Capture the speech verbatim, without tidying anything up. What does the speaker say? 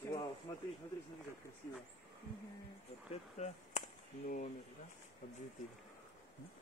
Вау, смотри, смотри, смотри, как красиво. Вот это номер, да? Оббитый.